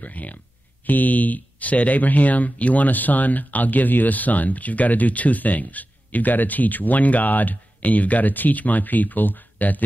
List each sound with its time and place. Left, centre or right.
0.0 s speech: left